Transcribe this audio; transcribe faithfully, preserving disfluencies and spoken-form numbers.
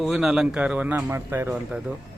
ಹೂವಿನ ಅಲಂಕಾರವನ್ನು ಮಾಡ್ತಾ ಇರುವಂಥದ್ದು.